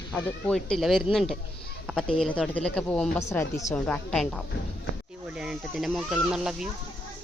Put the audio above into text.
അത് പോയിട്ടില്ല, വരുന്നുണ്ട്. അപ്പോൾ തേയിലത്തോട്ടത്തിലൊക്കെ പോകുമ്പോൾ ശ്രദ്ധിച്ചോണ്ട് അട്ട ഉണ്ടാവും. അടിപൊളിയാണ് കേട്ടോ ഇതിന്റെ മുകളിൽ നിന്നുള്ള വ്യൂ.